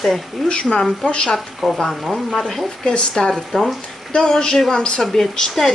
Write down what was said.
Już mam poszatkowaną marchewkę startą. Dołożyłam sobie 4